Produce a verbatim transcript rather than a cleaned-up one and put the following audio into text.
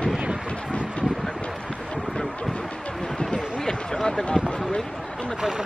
Ujedźcie, a tego.